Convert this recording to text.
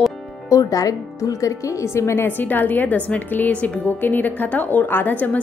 और डायरेक्ट धुल करके इसे मैंने ऐसे ही डाल दिया है। 10 मिनट के लिए इसे भिगो के नहीं रखा था। और आधा चम्मच।